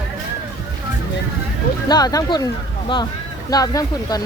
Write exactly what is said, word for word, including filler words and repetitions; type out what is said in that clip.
รอทั้งคุณบ่รอทั้งคุณก่อน.